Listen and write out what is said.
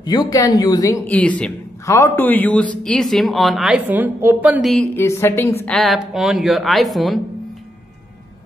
You can using eSIM. How to use eSIM on iPhone? Open the settings app on your iPhone.